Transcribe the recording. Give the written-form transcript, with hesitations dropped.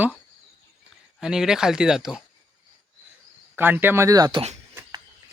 आणि इकडे खालती जातो, कांट्यामध्ये जातो.